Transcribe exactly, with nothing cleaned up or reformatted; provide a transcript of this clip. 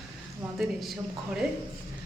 আমাদের এইসব ঘরে।